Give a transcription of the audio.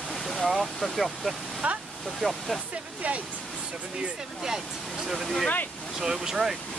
Ja, 78. Huh? 78. 78. 78. 78. Right. So it was right.